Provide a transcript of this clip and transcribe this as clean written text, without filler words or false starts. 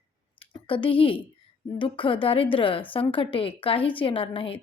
कधीही दुःख, दारिद्र्य, संकटे काहीच येणार नाही.